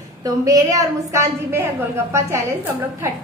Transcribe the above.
तो मेरे और मुस्कान जी में है गोलगप्पा चैलेंज। तो हम लोग।